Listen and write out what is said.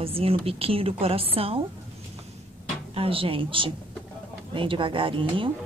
No biquinho do coração, a gente vem devagarinho.